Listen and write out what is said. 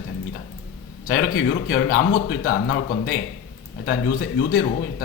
됩니다. 자, 이렇게 열면 아무것도 일단 안 나올 건데 일단 요대로 일단.